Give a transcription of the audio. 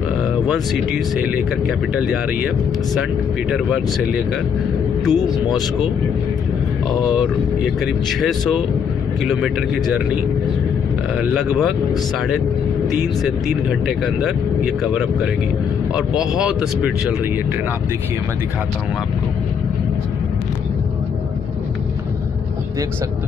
One city से लेकर capital जा रही है, सेंट पीटर्सबर्ग से लेकर टू मॉस्को। और ये करीब 600 किलोमीटर की जर्नी लगभग 3.5 से 3 घंटे के अंदर ये कवर अप करेगी। और बहुत स्पीड चल रही है ट्रेन। आप देखिए, मैं दिखाता हूँ आपको, आप देख सकते।